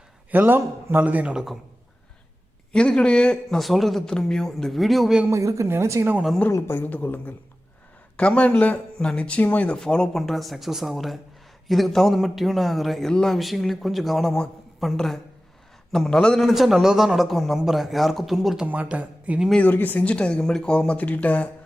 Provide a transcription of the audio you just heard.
எல்லாம் நல்லதே நடக்கும். இதுக்கிடையே நான் சொல்கிறது திரும்பியும் இந்த வீடியோ உபயோகமாக இருக்குன்னு நினச்சிங்கன்னா உங்கள் நண்பர்களுக்கு பகிர்ந்து கொள்ளுங்கள். கமெண்டில் நான் நிச்சயமாக இதை ஃபாலோ பண்ணுறேன், சக்ஸஸ் ஆகுறேன், இதுக்கு தகுந்த மாதிரி டியூன் ஆகுறேன், எல்லா விஷயங்களையும் கொஞ்சம் கவனமாக பண்ணுறேன். நம்ம நல்லது நினச்சா நல்லது தான் நடக்கும் நம்புகிறேன். யாருக்கும் துன்புறுத்த மாட்டேன். இனிமேல் இது வரைக்கும் செஞ்சுட்டேன், இதுக்கு முன்னாடி கோபமாக திட்டிட்டேன்.